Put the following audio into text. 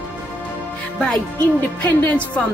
By independence from